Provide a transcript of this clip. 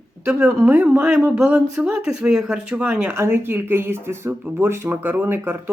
Тобто ми маємо балансувати своє харчування, а не тільки їсти суп, борщ, макарони, картоплю.